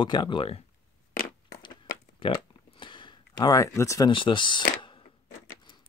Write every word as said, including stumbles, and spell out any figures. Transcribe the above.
Vocabulary. Okay. All right, let's finish this.